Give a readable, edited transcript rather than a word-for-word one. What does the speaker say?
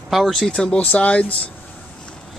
Power seats on both sides.